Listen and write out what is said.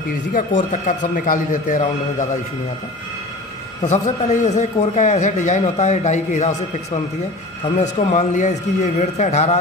PVC का core तक का सब निकाल ही देते हैं, राउंड में ज़्यादा इशू नहीं आता। तो सबसे पहले जैसे कोर का ऐसा डिज़ाइन होता है, डाई के हिसाब से फिक्स बनती है। हमने इसको मान लिया, इसकी ये विड्थ है 18।